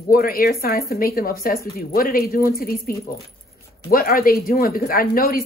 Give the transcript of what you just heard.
water, air signs to make them obsessed with you? What are they doing to these people? What are they doing? Because I know these